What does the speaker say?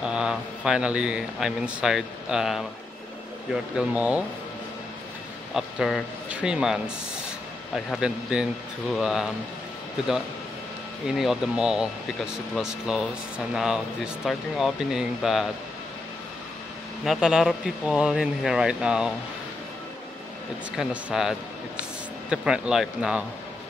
Finally, I'm inside Yorkdale Mall. After 3 months, I haven't been to any of the mall because it was closed. So now the starting opening, but not a lot of people in here right now. It's kind of sad. It's different life now.